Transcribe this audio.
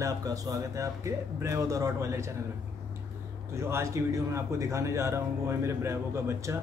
आपका स्वागत है आपके bravo the Rottweiler channel में। तो जो आज की वीडियो में आपको दिखाने जा रहा हूँ वो है मेरे ब्रेवो का बच्चा।